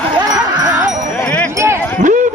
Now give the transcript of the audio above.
మీ.